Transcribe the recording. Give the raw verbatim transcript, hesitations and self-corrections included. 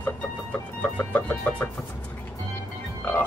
Fuck, fuck, fuck, fuck, fuck, fuck, fuck, fuck, fuck, fuck, fuck, fuck.